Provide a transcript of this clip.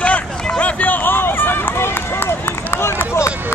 Raphael Hall, second goal, Turtles. He's wonderful.